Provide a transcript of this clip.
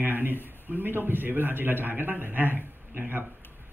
งานเนี่ยมันไม่ต้องไปเสียเวลาเจรจากันตั้งแต่แรกนะครับ